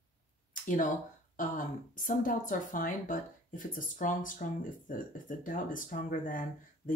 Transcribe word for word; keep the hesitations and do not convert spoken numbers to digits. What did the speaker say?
You know, um, some doubts are fine, but if it's a strong, strong, if the, if the doubt is stronger than the